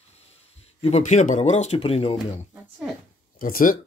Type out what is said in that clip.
You put peanut butter. What else do you put in your oatmeal? That's it. That's it?